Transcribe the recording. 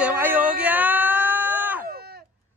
भाई हो गया।